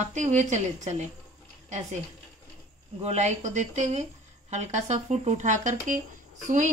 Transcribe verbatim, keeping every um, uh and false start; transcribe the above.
आते हुए चले चले ऐसे गोलाई को देते हुए हल्का सा फुट उठा करके सुई।